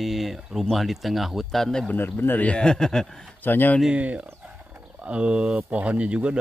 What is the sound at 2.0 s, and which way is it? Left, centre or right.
Speech, left.